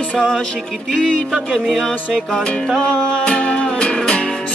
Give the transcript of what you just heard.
Esa chiquitita que me hace cantar.